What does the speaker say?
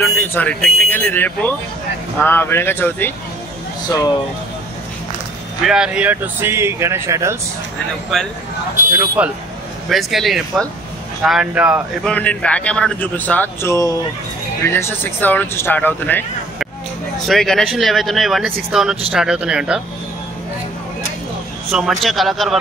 Sorry, technically రేపు Vinayaka Chavithi. So we are here to see Ganesh idols in Uppal, basically in Uppal. And ఇప్పుడు నేను back camera నుంచి చూపిస్తా. So ఇవి just 6,000 నుంచి start అవుతున్నాయి. సో ఈ గణేష్లు ఏవైతున్నాయో ఇవన్నీ 6,000 నుంచి స్టార్ట్ అవుతున్నాయి అంట. సో మంచిగా కళాకారు.